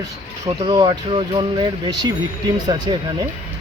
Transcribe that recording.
17-18 জনের বেশি ভিকটিমস আছে এখানে।